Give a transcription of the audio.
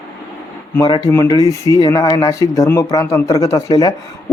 मराठी मंडळी CNI Nashik धर्मप्रांत अंतर्गत असलेल्या.